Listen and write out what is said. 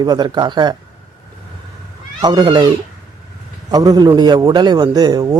செய்வதற்காக அவர்களுடைய உடலை வந்து.